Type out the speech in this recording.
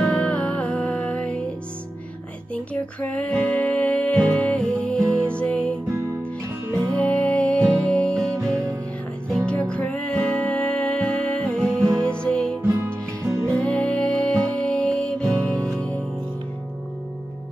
Eyes. I think you're crazy. Maybe I think you're crazy. Maybe.